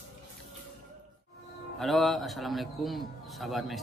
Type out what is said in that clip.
Halo, assalamualaikum sahabat.